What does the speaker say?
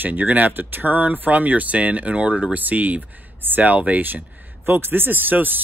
You're going to have to turn from your sin in order to receive salvation. Folks, this is so